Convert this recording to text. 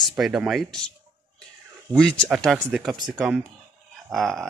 Spider mite, which attacks the capsicum.